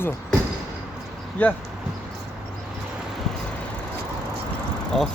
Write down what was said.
Gel.